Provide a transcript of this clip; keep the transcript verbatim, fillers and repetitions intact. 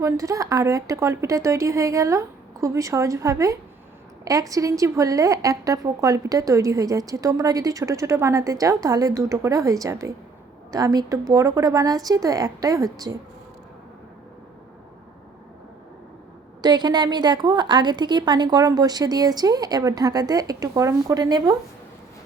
বন্ধুরা, আরও একটা কলপিঠা তৈরি হয়ে গেল খুবই সহজভাবে। এক সিরিঞ্জি ভরলে একটা কলপিঠা তৈরি হয়ে যাচ্ছে। তোমরা যদি ছোট ছোট বানাতে চাও তাহলে দুটো করে হয়ে যাবে। তো আমি একটু বড় করে বানাচ্ছি, তো একটাই হচ্ছে। তো এখানে আমি দেখো আগে থেকেই পানি গরম বসিয়ে দিয়েছি। এবার ঢাকাতে একটু গরম করে নেব।